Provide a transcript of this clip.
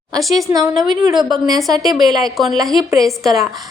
असेच नवनवीन व्हिडिओ बघण्यासाठी बेल आयकॉनलाही प्रेस करा.